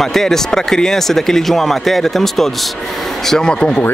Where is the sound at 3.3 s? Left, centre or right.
Centre.